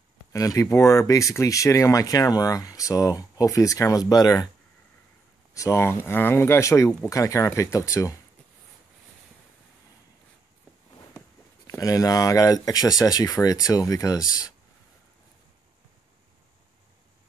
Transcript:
And then people were basically shitting on my camera, so hopefully this camera's better. So I'm gonna show you what kind of camera I picked up too. And then I got an extra accessory for it too, because